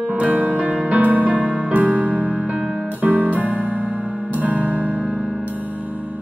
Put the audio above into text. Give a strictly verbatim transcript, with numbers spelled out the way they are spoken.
(no speech)